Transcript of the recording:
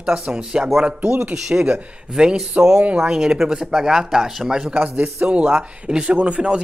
Importação. Se agora tudo que chega vem só online, ele é para você pagar a taxa, mas no caso desse celular, ele chegou no finalzinho.